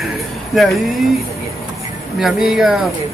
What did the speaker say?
Y ahí mi amiga.